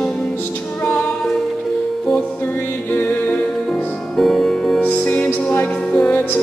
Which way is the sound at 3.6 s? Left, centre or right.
Centre.